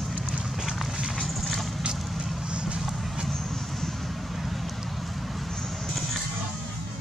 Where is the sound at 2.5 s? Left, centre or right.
Right.